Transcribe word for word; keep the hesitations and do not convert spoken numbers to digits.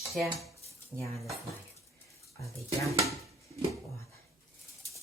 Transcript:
Ще я не знаю. Але я от.